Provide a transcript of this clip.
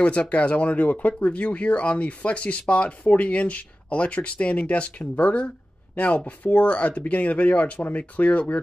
What's up, guys? I want to do a quick review here on the FlexiSpot 40-inch electric standing desk converter. Now, before at the beginning of the video, I just want to make clear that we are